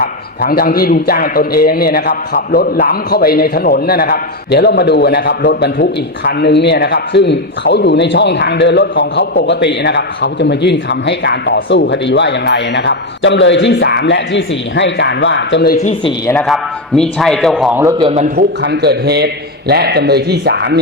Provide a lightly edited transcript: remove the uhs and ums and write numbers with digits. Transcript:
ทั้งที่ลูกจ้างตนเองเนี่ยนะครับขับรถล้ำเข้าไปในถนนนะครับ เดี๋ยวเรามาดูนะครับรถบรรทุกอีกคันหนึ่งเนี่ยนะครับซึ่งเขาอยู่ในช่องทางเดินรถของเขาปกตินะครับ เขาจะมายื่นคำให้การต่อสู้คดีว่าอย่างไรนะครับจำเลยที่ 3 และที่ 4 ให้การว่าจำเลยที่4นะครับมิใช่เจ้าของรถยนต์บรรทุกคันเกิดเหตุ และจำเลยที่3